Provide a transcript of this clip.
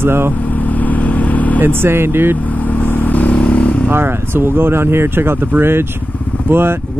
Though. Insane, dude. All right, so we'll go down here, check out the bridge. But